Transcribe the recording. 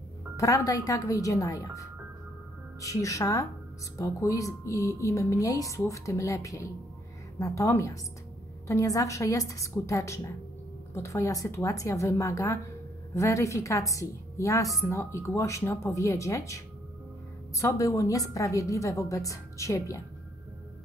Prawda i tak wyjdzie na jaw. Cisza, spokój i im mniej słów, tym lepiej. Natomiast to nie zawsze jest skuteczne, bo Twoja sytuacja wymaga weryfikacji. Jasno i głośno powiedzieć, co było niesprawiedliwe wobec Ciebie.